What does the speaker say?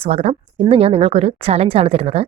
സ്വാഗതം. ഇന്ന് ഞാൻ നിങ്ങൾക്കൊരു ചലഞ്ചാണ് തരുന്നത്.